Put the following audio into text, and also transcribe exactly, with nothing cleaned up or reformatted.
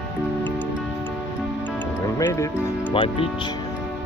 We made it, White Beach.